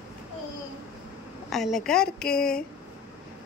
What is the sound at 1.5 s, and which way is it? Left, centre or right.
Speech, centre.